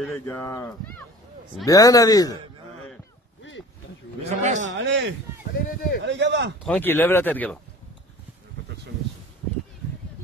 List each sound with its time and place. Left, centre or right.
0.3 s speech: centre
4.2 s a man's voice: right
4.6 s speech: right
5.5 s speech: left
6.0 s speech: right
6.6 s speech: centre